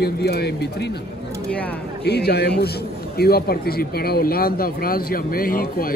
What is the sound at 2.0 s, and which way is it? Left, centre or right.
Speech, left.